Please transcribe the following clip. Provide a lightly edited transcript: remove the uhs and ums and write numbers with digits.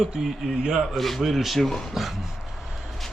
От і я вирішив.